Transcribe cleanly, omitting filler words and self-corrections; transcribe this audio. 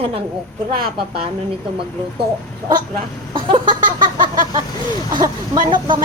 Ng okra, paano nito magluto sa okra? Manok ba?